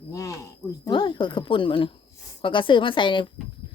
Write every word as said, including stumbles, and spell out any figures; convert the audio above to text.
แน่อุ้ย โอ้ยข่อยกระปุ่นบ่นี่ข่อยก็ซื้อมาใส่ใน